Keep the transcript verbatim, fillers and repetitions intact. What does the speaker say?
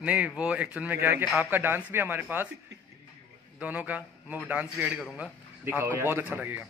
नहीं, वो एक्चुअल में क्या है कि आपका डांस भी हमारे पास दोनों का, मैं वो डांस भी ऐड करूंगा, आपको बहुत अच्छा लगेगा।